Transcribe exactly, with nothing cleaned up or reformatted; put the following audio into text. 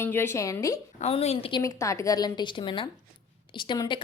Enjoy చేయండి. అవును, ఇంతకీ మీకు తాటిగారెలు అంటే ఇష్టమేనా? ఇష్టం ఉంటే.